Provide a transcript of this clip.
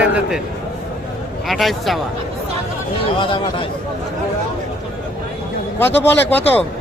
28 চাওয়া। কত বলে? কত?